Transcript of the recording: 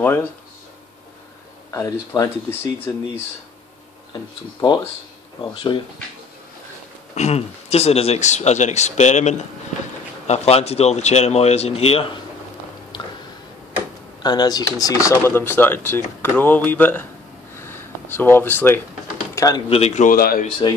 Cherimoyas, and I just planted the seeds in these in some pots. I'll show you. Just as an experiment, I planted all the cherimoyas in here, and as you can see, some of them started to grow a wee bit. So obviously can't really grow that outside.